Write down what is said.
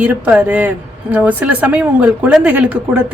இருப்பார். சில சமயம் உங்கள் குழந்தைகளுக்கு கூட.